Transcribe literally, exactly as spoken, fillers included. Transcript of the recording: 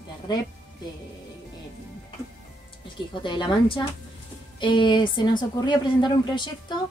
De R E P, de eh, El Quijote de la Mancha, eh, se nos ocurrió presentar un proyecto.